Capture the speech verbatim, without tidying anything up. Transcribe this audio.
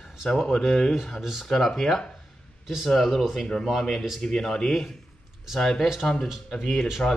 So what we'll do, I just got up here, just a little thing to remind me and just to give you an idea. So best time to, of year to try.